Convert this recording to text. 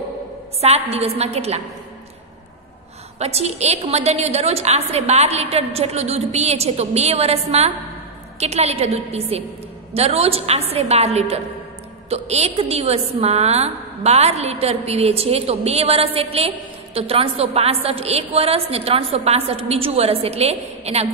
7 દિવસમાં કેટલા? પછી એક મદનિયો દરરોજ આશરે 12 લીટર જેટલું દૂધ પીએ છે, તો 2 વર્ષમાં કેટલા લીટર દૂધ પીશે? દરરોજ આશરે 12 લીટર, તો એક દિવસમાં 12 લીટર પીવે છે, તો 2 વર્ષ એટલે તો 365 એક વર્ષ ને 365 બીજું વર્ષ, એટલે એના.